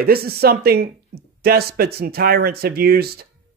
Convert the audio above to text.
This is something despots and tyrants have used.